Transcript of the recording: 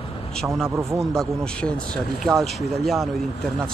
C'ha una profonda conoscenza di calcio italiano ed internazionale.